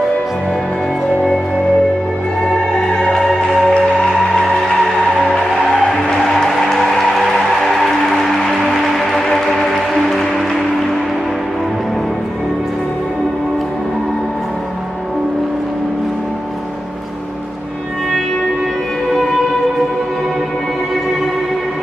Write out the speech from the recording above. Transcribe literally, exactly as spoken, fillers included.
(no speech)